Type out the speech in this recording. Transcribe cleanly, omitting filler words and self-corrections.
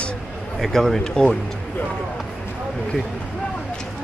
A government owned. Okay.